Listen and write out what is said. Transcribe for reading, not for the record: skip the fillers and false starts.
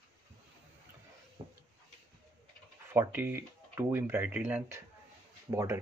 42 embroidery length, border.